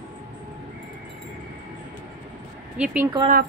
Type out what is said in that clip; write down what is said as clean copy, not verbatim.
ये पिंक वाला।